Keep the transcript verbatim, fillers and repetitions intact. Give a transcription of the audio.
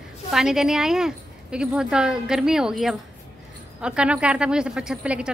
पानी देने आए हैं क्योंकि बहुत गर्मी होगी अब। और कनव कह रहा था मुझे छत पे लेके चलो।